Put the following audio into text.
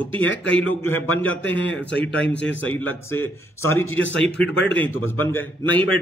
होती है। कई लोग जो है बन जाते हैं सही टाइम से, सही लक से, सारी चीजें सही फिट बैठ गई तो बस बन गए, नहीं बैठ।